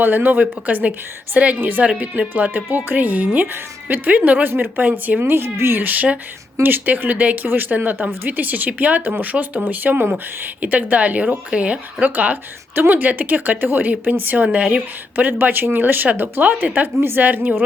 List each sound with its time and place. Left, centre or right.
0.0 s speech: right
5.2 s speech: right
6.6 s speech: right
15.1 s speech: right
17.0 s speech: right
17.2 s speech: right